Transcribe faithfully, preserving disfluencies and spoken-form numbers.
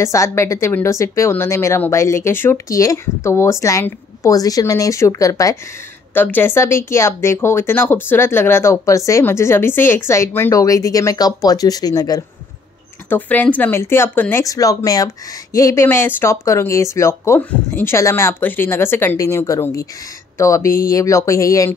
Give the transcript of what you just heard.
साथ बैठे थे विंडो सीट पे, उन्होंने मेरा मोबाइल लेके शूट किए, तो वो स्लैंट पोजीशन में नहीं शूट कर पाए। तो अब जैसा भी कि आप देखो, इतना खूबसूरत लग रहा था ऊपर से, मुझे जब से ही एक्साइटमेंट हो गई थी कि मैं कब पहुँचूँ श्रीनगर। तो फ्रेंड्स, मैं मिलती हूँ आपको नेक्स्ट व्लॉग में। अब यहीं पे मैं स्टॉप करूँगी इस व्लॉग को, इंशाल्लाह मैं आपको श्रीनगर से कंटिन्यू करूँगी। तो अभी ये व्लॉग को यही एंड।